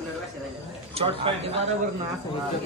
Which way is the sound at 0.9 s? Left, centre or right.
Centre.